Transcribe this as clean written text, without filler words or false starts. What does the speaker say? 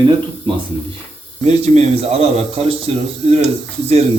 Tutmasın diye. Mercimeğimizi ara ara karıştırıyoruz. Üzerine.